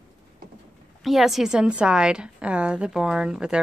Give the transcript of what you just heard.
Yes, he's inside the barn with